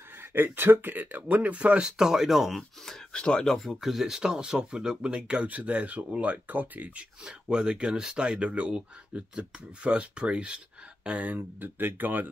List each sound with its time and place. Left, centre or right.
0.3 s speech: right
1.3 s speech: right
1.8 s speech: centre
2.8 s speech: centre
3.6 s speech: centre; by 6.9 s right
7.2 s speech: centre
11.3 s speech: right